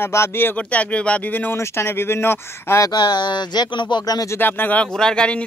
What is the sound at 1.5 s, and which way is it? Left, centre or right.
Speech, left.